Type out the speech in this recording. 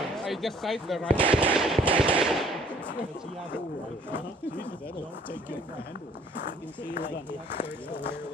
I just sight the right. Jesus, that'll take your handle. You can see like it starts to wear.